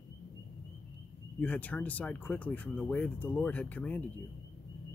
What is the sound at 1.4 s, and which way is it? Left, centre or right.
Speech, centre.